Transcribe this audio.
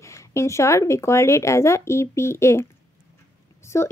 In short, we called it as a EPA. So